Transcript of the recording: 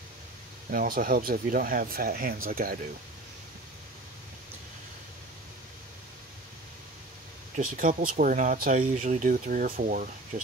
It also helps if you don't have fat hands like I do. Just a couple square knots. I usually do 3 or 4, just